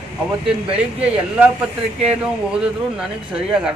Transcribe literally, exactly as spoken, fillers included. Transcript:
ಅವತ್ತಿನ ಬೆಳಿಗ್ಗೆ ಎಲ್ಲ ಪತ್ರಿಕೆನೂ ಓದಿದ್ರು ನನಗೆ ಸರಿಯಾಗಿ.